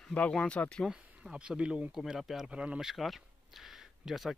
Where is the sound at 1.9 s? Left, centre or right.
Centre.